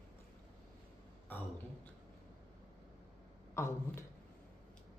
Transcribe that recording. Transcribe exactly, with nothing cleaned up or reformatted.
Almud. Almud.